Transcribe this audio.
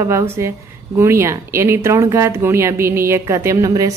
આવશે, ગુણ્યા એની ત્રણ ઘાત ગુણ્યા બીની એક ઘાત એમનેમ રહેશે.